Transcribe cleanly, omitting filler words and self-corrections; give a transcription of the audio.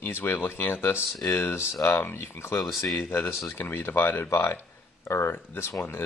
Easy way of looking at this is you can clearly see that this is going to be divided by, or this one